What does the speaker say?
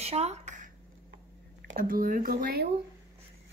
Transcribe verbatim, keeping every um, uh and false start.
Shark, a beluga whale.